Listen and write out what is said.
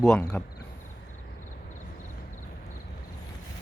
บ่วงครับ